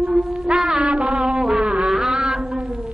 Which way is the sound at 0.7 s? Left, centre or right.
Centre.